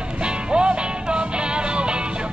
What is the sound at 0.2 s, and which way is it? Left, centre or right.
Music, right.